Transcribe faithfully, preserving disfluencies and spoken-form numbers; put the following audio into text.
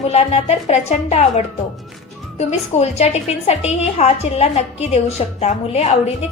मुलांना तर प्रचंड आवडतो. तुम्ही स्कूलच्या टिफिनसाठीही हा चिल्ला नक्की देऊ शकता, मुले आवडीने.